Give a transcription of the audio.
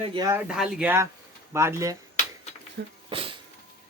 घ्या, ढाल घ्या, बादल्या.